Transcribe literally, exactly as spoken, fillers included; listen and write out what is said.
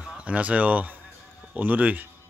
안녕하세요. 오늘의